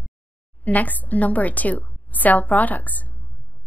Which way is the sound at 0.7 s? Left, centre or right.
Left.